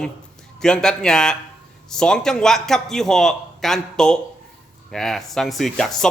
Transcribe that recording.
เครื่องตัดหญ้าสองจังหวะครับยี่ห้อการโตะ นะสั่งซื้อจาก